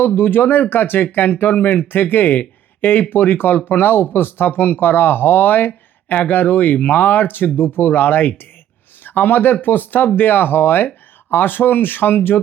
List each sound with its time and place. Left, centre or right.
0.2 s speech: left